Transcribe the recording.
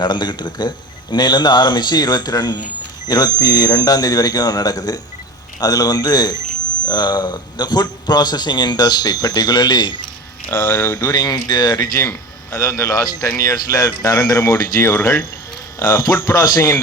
நடந்துக்கிட்டு இருக்கு. இன்னையிலேருந்து ஆரம்பித்து 22ஆம் தேதி வரைக்கும் நடக்குது. அதில் வந்து the food processing industry, particularly during the regime, அதாவது இந்த லாஸ்ட் 10 இயர்ஸில் நரேந்திர மோடிஜி அவர்கள் ஃபுட் ப்ராசஸிங்.